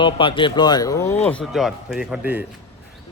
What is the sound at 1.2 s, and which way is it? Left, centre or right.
Speech, centre.